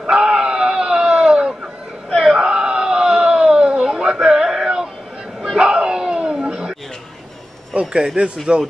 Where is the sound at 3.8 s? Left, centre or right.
Centre.